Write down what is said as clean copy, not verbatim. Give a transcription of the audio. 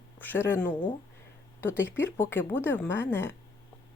В ширину до тих пір, поки буде в мене.